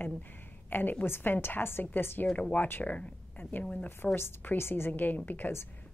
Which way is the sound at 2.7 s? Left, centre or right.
Left.